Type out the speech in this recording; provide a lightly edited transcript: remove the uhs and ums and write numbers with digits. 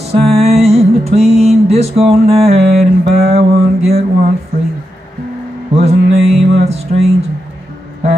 Sign between disco night and buy one get one free was the name of the stranger.